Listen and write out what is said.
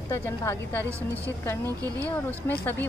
जन भागीदारी सुनिश्चित करने के लिए और उसमें सभी।